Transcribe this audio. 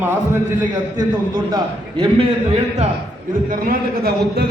ಹಾಸನ ಜಿಲ್ಲೆಗೆ ಅತ್ಯಂತ ಒಂದು ದೊಡ್ಡ ಹೆಮ್ಮೆ ಅಂತ ಹೇಳ್ತಾ, ಇದು ಕರ್ನಾಟಕದ ಉದ್ದ.